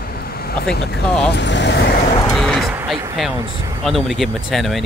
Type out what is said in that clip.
I think the car is £8. I normally give them a tenner anyway.